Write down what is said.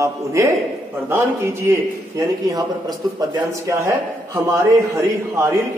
आप उन्हें प्रदान कीजिए। यानी कि यहाँ पर प्रस्तुत पद्यांश क्या है? हमारे हरि हारिल।